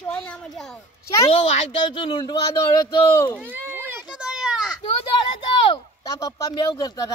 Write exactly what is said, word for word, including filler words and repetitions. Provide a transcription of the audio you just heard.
ના મજા આવે. હું વાત કરું છું, લૂંટવા દોડ્યો તો. હું તો દોડ્યો. તું દોડ્યો તો. તાર પપ્પા મેં એવું કરતા હતા.